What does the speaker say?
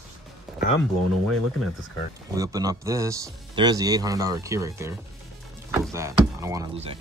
I'm blown away looking at this car. We open up this. There is the $800 key right there. Close that. I don't want to lose that.